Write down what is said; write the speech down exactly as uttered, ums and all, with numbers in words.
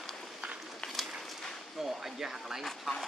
អូអាយ៉ាកន្លែងថង់។